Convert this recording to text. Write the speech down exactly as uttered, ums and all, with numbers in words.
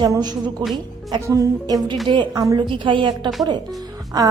যেমন শুরু করি, এখন এভরিডে আমলকি খাই একটা করে।